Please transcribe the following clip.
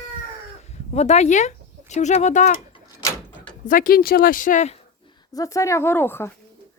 Вода є? Чи вже вода закінчила ще за царя гороха?